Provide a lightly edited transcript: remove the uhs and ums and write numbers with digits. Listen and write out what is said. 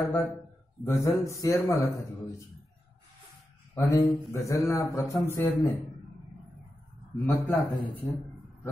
ત્યારબાદ ગઝલ શેરમાં લખાતી હોય છે અને ગઝલના પ્રથમ શેરને મતલા કહે છે.